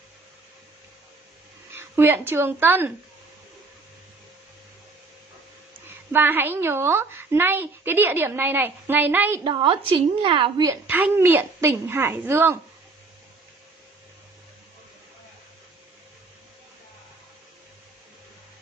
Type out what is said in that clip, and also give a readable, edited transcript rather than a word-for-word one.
Huyện Trường Tân. Và hãy nhớ, nay cái địa điểm này này, ngày nay đó chính là huyện Thanh Miện, tỉnh Hải Dương.